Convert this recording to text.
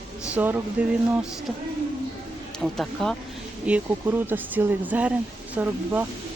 40,90. Отака. І кукурудза з цілих зерен 42.